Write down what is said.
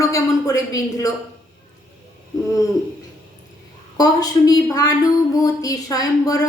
কেমন করে বিঁধল। কহ শুনি ভানুমতি স্বয়ম্বর।